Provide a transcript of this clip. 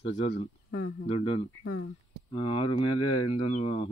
ಸಜ್ಜೋದನು ದೊಡ್ಡವನು. ಅವ್ರ ಮೇಲೆ ಇಂದೊಂದು.